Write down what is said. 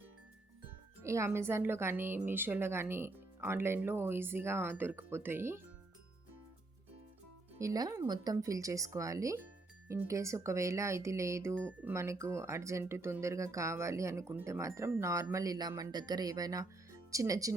ఈ అమెజాన్లో కానీ మీషోలో కానీ ఆన్లైన్లో ఈజీగా దొరికిపోతాయి. ఇలా మొత్తం ఫిల్ చేసుకోవాలి. ఇన్ కేస్ ఒకవేళ ఇది లేదు మనకు అర్జెంటు తొందరగా కావాలి అనుకుంటే మాత్రం నార్మల్ ఇలా మన దగ్గర ఏవైనా చిన్న చిన్న.